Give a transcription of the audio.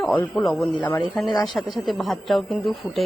অল্প লবণ দিলাম। আর এখানে তার সাথে সাথে ভাতটাও কিন্তু ফুটে।